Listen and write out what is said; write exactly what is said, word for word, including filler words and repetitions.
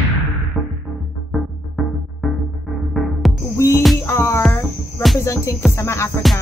We are representing Kusema Africa.